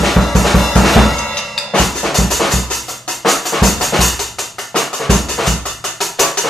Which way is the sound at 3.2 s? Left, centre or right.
Centre.